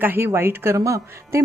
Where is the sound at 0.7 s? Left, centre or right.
Right.